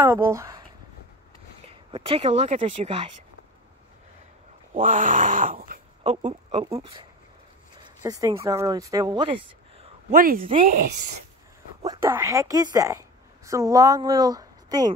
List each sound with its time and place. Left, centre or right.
0.0 s speech: centre
1.7 s speech: right
4.7 s speech: right
10.1 s speech: right
11.8 s speech: centre